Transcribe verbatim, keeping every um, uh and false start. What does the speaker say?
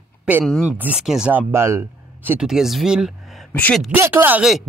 Peine ni dix quinze ans bal, c'est tout reste ville. Monsieur déclaré.